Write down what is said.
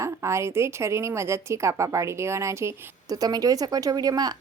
આ રીતે છરીની મદદથી કાપા પાડી લેવાના છે. તો તમે જોઈ શકો છો વિડીયોમાં.